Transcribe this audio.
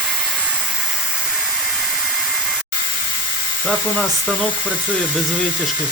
Так у нас станок працює без витяжки.